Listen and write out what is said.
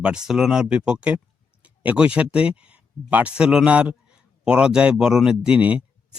বার্সেলোনার বিপক্ষে। একই সাথে বার্সেলোনার পরাজয় বরণের দিনে।